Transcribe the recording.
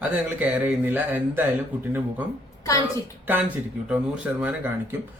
അത് ഞങ്ങൾ കെയർ ചെയ്യുന്നില്ല. എന്തായാലും കുട്ടീന്റെ മുഖം കാണിച്ചിരിക്കും. കാണിച്ചിരിക്കും കേട്ടോ, 100% കാണിക്കും.